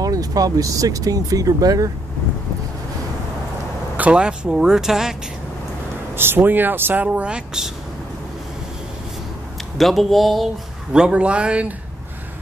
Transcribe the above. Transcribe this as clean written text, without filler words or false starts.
Awning is probably 16 feet or better. Collapsible rear tack, swing out saddle racks, double walled, rubber lined.